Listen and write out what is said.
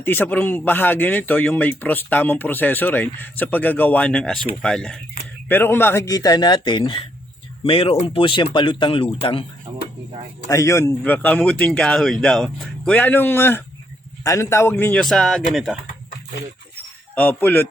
At isa pa rin bahagi nito, yung may tamang proseso rin sa paggagawa ng asukal. Pero kung makikita natin, mayroon po siyang palutang-lutang. Ayun, kamuting kahoy daw. Kuya, anong tawag ninyo sa ganito? Pulot. Oh, pulot.